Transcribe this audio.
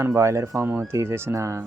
Boiler form తీసేసిన.